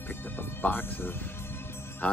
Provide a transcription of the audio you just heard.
Picked up a box of